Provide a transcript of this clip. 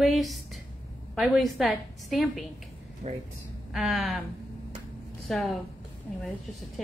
Why waste that stamp ink? Right. So anyway, it's just a tip.